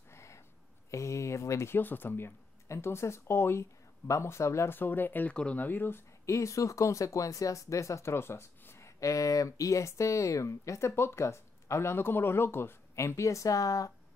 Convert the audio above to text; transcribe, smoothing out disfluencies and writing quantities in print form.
religiosos también. Entonces hoy vamos a hablar sobre el coronavirus y sus consecuencias desastrosas. Y este podcast, Hablando como los locos, empieza.